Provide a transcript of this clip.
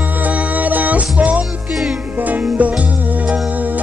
Sol kibamba.